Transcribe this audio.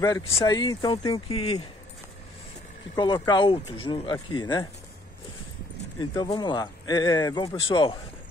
Tiveram que sair, então tenho que colocar outros aqui, né? Então vamos lá. Bom, pessoal,